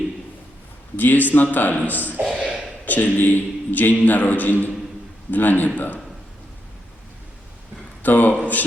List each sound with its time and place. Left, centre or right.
0.9 s a man's voice: left
2.3 s a sound: centre
2.8 s a man's voice: left
8.0 s a man's voice: left